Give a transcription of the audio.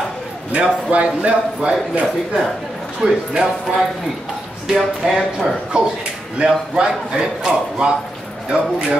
Left, right, left, right, left. Take down. Twist, left, right knee. Step, half turn. Coast. Left, right, and up. Rock. Double left.